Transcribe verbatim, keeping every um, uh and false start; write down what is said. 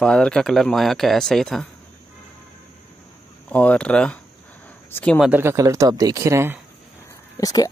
Father का colour माया का ऐसा ही था और इसकी मदर का कलर तो आप देख ही रहे हैं। इसके।